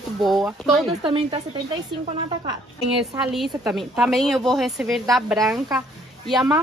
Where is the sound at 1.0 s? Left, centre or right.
Centre.